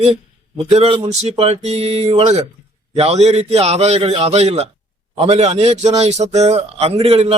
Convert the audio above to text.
Muddebihal municipality ಒಳಗೆ ಯಾವುದೇ ರೀತಿಯ ಆದಾಯ ಇಲ್ಲ. ಆಮೇಲೆ ಅನೇಕ ಜನ ಈ ಸದ್ದ ಅಂಗಡಿಗಳಿಲ್ಲ.